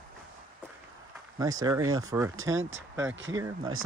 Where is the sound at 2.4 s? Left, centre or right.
Right.